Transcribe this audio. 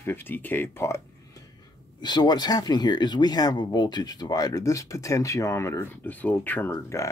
50K pot. So what's happening here is we have a voltage divider. This potentiometer, this little trimmer guy.